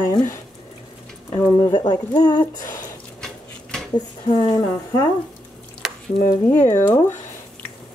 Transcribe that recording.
I will move it like that. This time, move you.